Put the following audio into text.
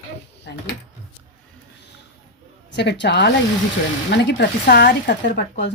Thank you. So ఇక్కడ చాలా easy చూడండి, మనకి ప్రతిసారి కత్తెర పట్టుకోవాల్సిన.